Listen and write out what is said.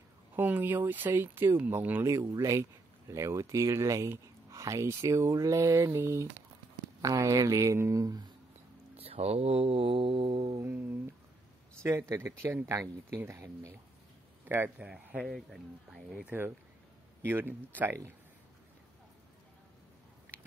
红油水就梦流泪，流的泪还是泪你爱恋愁。现在的天堂一定很美，的黑跟白的云彩。